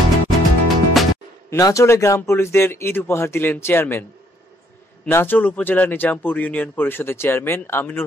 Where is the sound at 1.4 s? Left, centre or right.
Left.